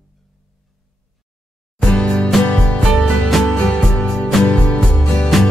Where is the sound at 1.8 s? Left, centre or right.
Centre.